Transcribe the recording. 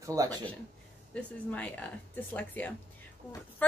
Collection. This is my dyslexia.